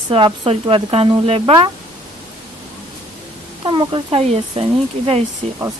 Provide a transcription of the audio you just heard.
აბსოლუტურად განულება. და მოკლედ აი ესენი კიდე ის იყოს.